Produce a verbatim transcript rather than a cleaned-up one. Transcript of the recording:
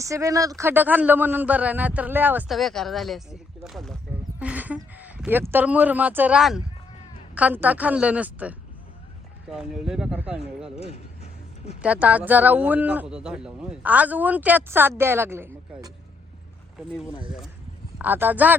जेसीबीनं खड्डं खाणलं म्हणून बरं आहे, नाही तर लय अवस्था बेकार झाली असती. किती पडला असता. एकतर मुरमाचं रान खणता खाणलं नसतं. काळनिळ लय बेकार काळनिळ झालं होय. त्यात आज जरा ऊन दाखवतो झाड लावून होय. आज ऊन त्यात साथ द्यायला लागले. मग काय, कमी ऊन आहे जरा. आता झाड.